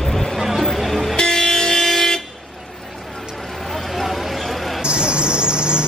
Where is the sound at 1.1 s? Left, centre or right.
Left.